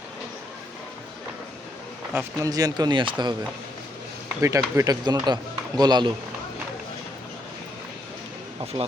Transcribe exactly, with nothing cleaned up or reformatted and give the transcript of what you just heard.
আফনান জিয়ানকেও নিয়ে আসতে হবে। বেটাক বেটাক দোনোটা গোল আলু। আফলা।